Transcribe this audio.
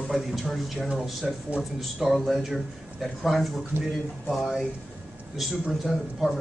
By the Attorney General set forth in the Star Ledger that crimes were committed by the Superintendent of the Department.